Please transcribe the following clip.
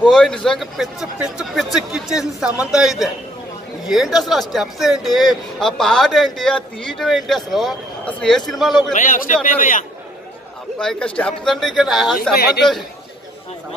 పోయి నిజంగా పిచ్చ పిచ్చ పిచ్చ ఎక్కిచ్చేసింది సమంత అయితే. ఏంటి అసలు ఆ స్టెప్స్ ఏంటి, ఆ పాట ఏంటి, ఆ తీయటం ఏంటి, అసలు అసలు ఏ సినిమాలో అబ్బాయి స్టెప్స్ అంటే ఇక సమంత.